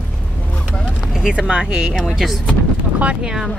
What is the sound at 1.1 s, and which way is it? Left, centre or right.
Speech, centre.